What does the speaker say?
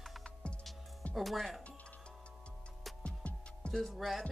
Around. Just wrap